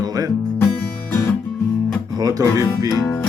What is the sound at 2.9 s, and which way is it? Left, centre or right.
Music, left.